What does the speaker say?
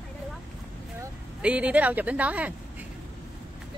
Đi tới đâu chụp đến đó ha.